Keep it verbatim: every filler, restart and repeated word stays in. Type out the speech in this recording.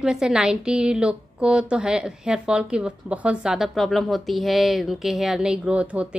में से नाइन्टी लोग को तो हेयर फॉल की बहुत ज़्यादा प्रॉब्लम होती है, उनके हेयर नहीं ग्रोथ होते।